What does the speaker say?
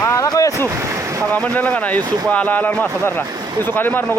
आला का येसू? हा म्हणलेलं का नाही, येसू आला आला, मासा धरला. येसू, खाली मार नको.